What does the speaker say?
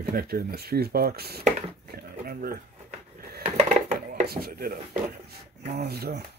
Connector in this fuse box. Can't remember. It's been a while since I did a Mazda.